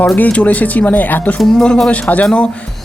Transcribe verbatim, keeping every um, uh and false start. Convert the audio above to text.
স্বর্গেই চলে এসেছি, মানে এত সুন্দরভাবে সাজানো।